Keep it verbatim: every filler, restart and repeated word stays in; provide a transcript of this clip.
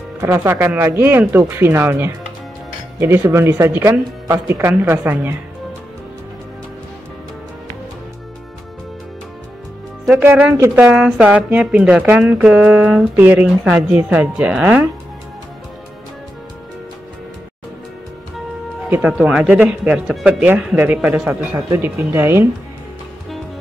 Rasakan lagi untuk finalnya. Jadi sebelum disajikan, pastikan rasanya. Sekarang kita saatnya pindahkan ke piring saji saja. Kita tuang aja deh biar cepet ya, daripada satu-satu dipindahin.